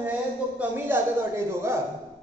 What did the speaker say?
है तो कम ही जाके तो अटैच होगा।